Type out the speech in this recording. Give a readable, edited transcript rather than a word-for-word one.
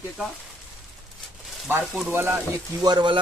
का बारकोड वाला, ये क्यूआर वाला।